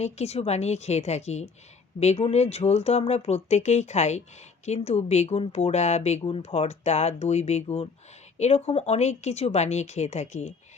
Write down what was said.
অনেক কিছু বানিয়ে খেয়ে থাকি। বেগুনের ঝোল তো আমরা প্রত্যেকেই খাই, কিন্তু বেগুন পোড়া, বেগুন ভর্তা, দই বেগুন, এরকম অনেক কিছু বানিয়ে খেয়ে থাকি।